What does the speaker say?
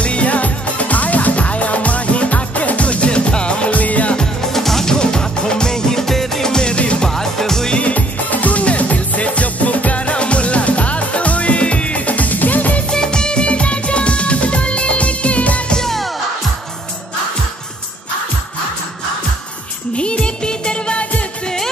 लिया, आया आया माही आके तुझे थाम लिया। आंखों आंखों में ही तेरी मेरी बात हुई, तूने दिल से जो पुकारा मुलाकात हुई। जल्दी से मेरे राजा आप डोली लेके आ जाओ, मेरे भी दरवाजे पे।